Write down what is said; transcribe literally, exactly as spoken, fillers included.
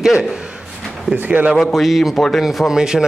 है, इसके अलावा कोई इंपॉर्टेंट इंफॉर्मेशन।